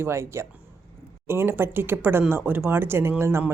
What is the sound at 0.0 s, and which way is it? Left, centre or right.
Speech, right.